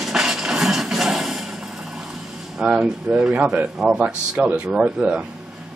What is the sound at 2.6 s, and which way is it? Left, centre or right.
Speech, centre.